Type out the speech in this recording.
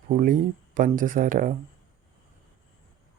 പുളി, പഞ്ചസാര.